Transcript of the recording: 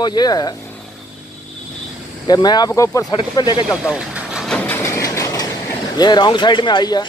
ये है कि मैं आपको ऊपर सड़क पे लेके चलता हूँ। ये रॉन्ग साइड में आई है।